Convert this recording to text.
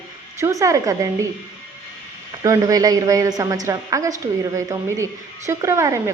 చూశారు కదండి, 2025 సంవత్సరం ఆగస్టు 29 శుక్రవారం.